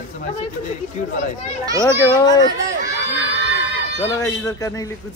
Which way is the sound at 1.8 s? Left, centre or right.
Centre.